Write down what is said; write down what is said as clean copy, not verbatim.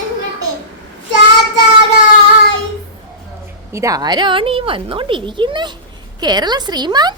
ഇതാരാണ് ഈ വന്നോണ്ടിരിക്കുന്നേ? കേരള ശ്രീമാൻ.